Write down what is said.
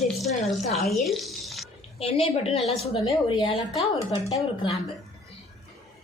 Teaspoon அளவுக்கு oil. எண்ணெய் பட்டு நல்லா சுடமே ஒரு ஏலக்காய், ஒரு பட்டை, ஒரு கிராம்பு.